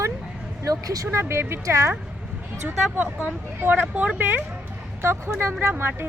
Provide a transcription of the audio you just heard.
লক্ষ্মী সোনা বেবিটা জুতা কম পরবে তখন আমরা মাঠে।